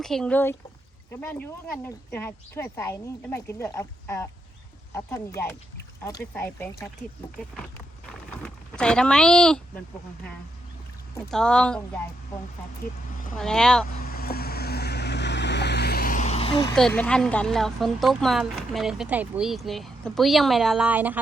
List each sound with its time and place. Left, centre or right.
0.0 s speech: centre
8.4 s speech: centre
11.3 s speech: centre
13.3 s speech: centre
14.0 s vehicle: left
16.7 s speech: centre